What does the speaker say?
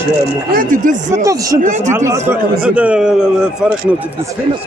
يا تدز. ما تدزش انت، سبحان الله، هذا فريقنا تدز فينا.